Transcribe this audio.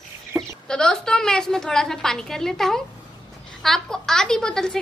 तो दोस्तों मैं इसमें थोड़ा सा पानी कर लेता हूँ। आपको आधी बोतल से।